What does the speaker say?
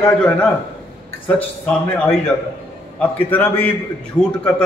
जो है ना, सच सामने आ ही जाता है। आप कितना भी झूठ का।